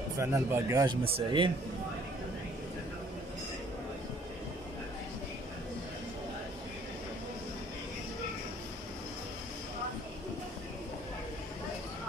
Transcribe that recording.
دفعنا ال bagage مسائل.